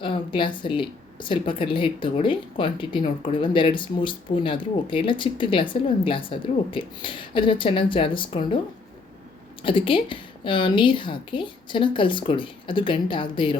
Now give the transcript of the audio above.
ಗ್ಲಾಸಲ್ಲಿ ಸ್ವಲ್ಪ ಕಡಲೆ ಹಿಟ್ಟು ತೊಗೊಳ್ಳಿ, ಕ್ವಾಂಟಿಟಿ ನೋಡ್ಕೊಳ್ಳಿ, ಒಂದೆರಡು ಮೂರು ಸ್ಪೂನ್ ಆದರೂ ಓಕೆ, ಇಲ್ಲ ಚಿಕ್ಕ ಗ್ಲಾಸಲ್ಲಿ ಒಂದು ಗ್ಲಾಸ್ ಆದರೂ ಓಕೆ. ಅದನ್ನು ಚೆನ್ನಾಗಿ ಜಾಲಿಸ್ಕೊಂಡು ಅದಕ್ಕೆ ನೀರು ಹಾಕಿ ಚೆನ್ನಾಗಿ ಕಲಿಸ್ಕೊಳ್ಳಿ, ಅದು ಗಂಟು ಆಗದೆ ಇರೋ.